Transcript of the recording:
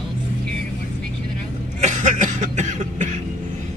Scared and wanted to make sure that I was okay.